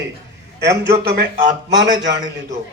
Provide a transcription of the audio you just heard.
એમ જો તમે આત્માને જાણી લીધો.